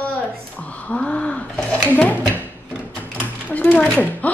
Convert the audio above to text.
And then, what's going to happen?